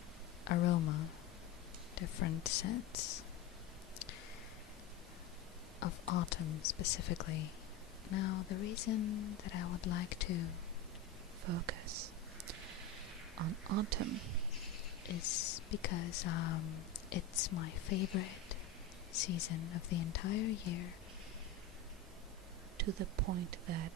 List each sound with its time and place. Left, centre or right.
0.5 s speech: left
5.8 s speech: left
11.4 s whispering: right
13.4 s speech: right
15.0 s speech: left
22.8 s speech: right